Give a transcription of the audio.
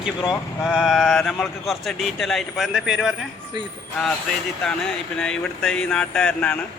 Bro, നമ്മൾക്ക് കുറച്ച് detail ആയിട്ട് ഇപ്പോൾ എന്താ പേര് പറഞ്ഞേ? ശ്രീജിത്താണ്. പിന്നെ ഇവിടുത്തെ ഈ നാട്ടുകാരനാണ്.